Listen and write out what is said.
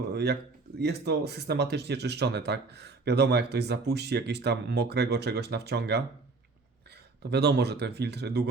Jak jest to systematycznie czyszczone, tak? Wiadomo, jak ktoś zapuści jakieś tam mokrego czegoś nawciąga, to wiadomo, że ten filtr długo